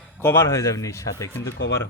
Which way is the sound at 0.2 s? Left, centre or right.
Left.